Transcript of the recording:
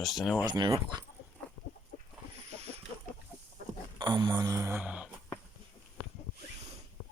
İşte ne var ne yok. Aman.